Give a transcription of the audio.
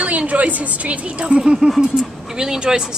Really enjoys his treats. Hey, Duffy. He really enjoys his